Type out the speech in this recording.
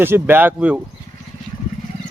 Back view.